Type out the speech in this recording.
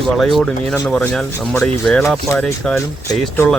വളയോട് മീനെന്ന് പറഞ്ഞാൽ നമ്മുടെ ഈ വേളാപ്പാരേക്കാളും ടേസ്റ്റുള്ള